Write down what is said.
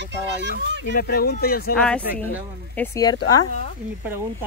Estaba ahí. Y me pregunta y el solo Ah, sí. Es cierto. Ah. Y me pregunta.